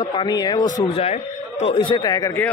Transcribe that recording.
पानी है वो सूख जाए तो इसे तय करके।